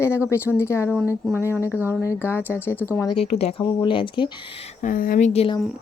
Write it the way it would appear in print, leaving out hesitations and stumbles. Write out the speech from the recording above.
এই দেখো পেছন দিকে আরও অনেক মানে অনেক ধরনের গাছ আছে, তো তোমাদেরকে একটু দেখাবো বলে আজকে আমি গেলাম।